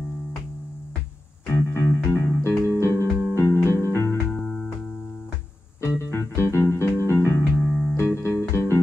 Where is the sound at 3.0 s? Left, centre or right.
Right.